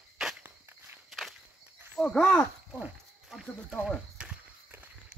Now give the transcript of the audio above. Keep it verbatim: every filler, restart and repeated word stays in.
Oh God! Oh, I'm.